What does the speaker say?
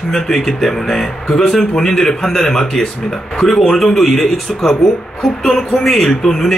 측면도 있기 때문에 그것은 본인들의 판단에 맡기겠습니다. 그리고 어느 정도 일에 익숙하고 쿡 또는 코미의 일도 눈에